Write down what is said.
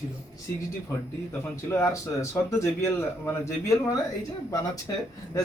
6D 4D তখন ছিল। আর সদ্য জেবিএল, মানে জেবিএল মানে এই যে বানাচ্ছে।